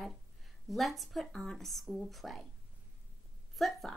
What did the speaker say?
Let's put on a school play. Flip-Flop.